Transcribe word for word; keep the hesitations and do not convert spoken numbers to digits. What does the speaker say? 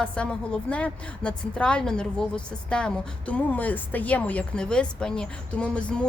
Саме головне, на центральну нервову систему. Тому ми стаємо як невиспані, тому ми змушені.